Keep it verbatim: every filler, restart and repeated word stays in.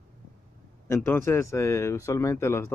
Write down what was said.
Entonces, eh, usualmente los